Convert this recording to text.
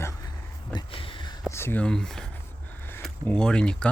네, 지금 5월이니까.